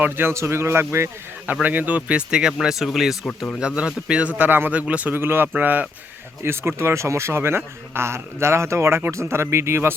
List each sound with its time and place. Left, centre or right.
0.0 s a man's voice: right
1.6 s a man's voice: right; by 3.2 s centre
3.2 s speech: centre
3.6 s a man's voice: centre
5.2 s speech: right
6.4 s a man's voice: right